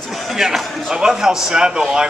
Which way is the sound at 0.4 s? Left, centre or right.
Centre.